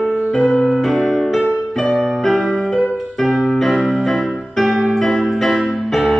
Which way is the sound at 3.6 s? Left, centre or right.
Centre.